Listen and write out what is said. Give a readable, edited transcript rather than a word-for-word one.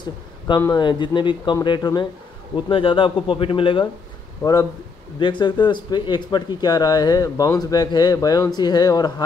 कम, जितने भी कम रेट में उतना ज़्यादा आपको प्रॉफिट मिलेगा। और अब देख सकते हो इस पर एक्सपर्ट की क्या राय है, बाउंस बैक है, बायोन्सी है और।